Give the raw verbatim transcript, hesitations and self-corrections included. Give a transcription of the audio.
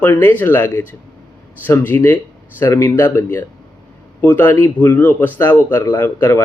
આપણને જ લાગે છે. સમજીને શર્મિંદા બન્યા. પોતાની ભૂલનો પસ્તાવો કરવા.